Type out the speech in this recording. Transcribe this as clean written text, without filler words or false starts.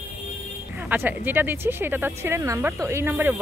আচ্ছা, যেটা দিচ্ছি সেটা তার ছেলের নাম্বার, তো এই নাম্বারে।